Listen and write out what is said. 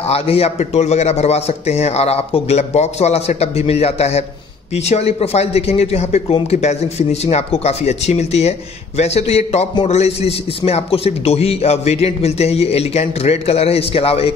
आगे ही आप पेट्रोल वगैरह भरवा सकते हैं और आपको ग्लव बॉक्स वाला सेटअप भी मिल जाता है। पीछे वाली प्रोफाइल देखेंगे तो यहाँ पे क्रोम की बैजिंग फिनिशिंग आपको काफ़ी अच्छी मिलती है। वैसे तो ये टॉप मॉडल है, इसलिए इसमें आपको सिर्फ दो ही वेरिएंट मिलते हैं। ये elegant red colour है, इसके अलावा एक